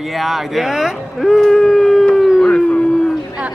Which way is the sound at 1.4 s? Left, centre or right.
Centre.